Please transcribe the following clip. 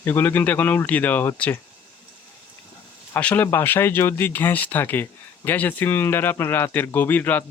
এগুলো কিন্তু এখনও উল্টিয়ে দেওয়া হচ্ছে। আসলে বাসায় যদি গ্যাস থাকে, গ্যাসের সিলিন্ডারে আপনার রাতের গভীর রাত।